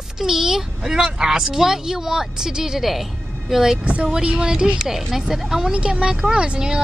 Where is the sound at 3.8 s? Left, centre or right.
Right.